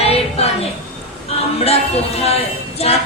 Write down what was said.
পানে। আমরা কোথায়? যা।